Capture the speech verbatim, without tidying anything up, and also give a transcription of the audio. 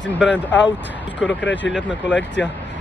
Brand out, uskoro kreće ljetna kolekcija.